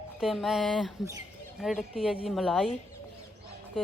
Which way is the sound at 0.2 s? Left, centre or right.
Centre.